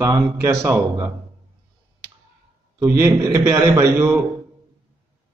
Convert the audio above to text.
कैसा होगा। तो ये मेरे प्यारे भाइयों।